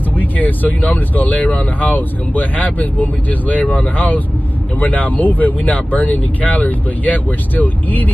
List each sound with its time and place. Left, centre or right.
0.2 s speech: left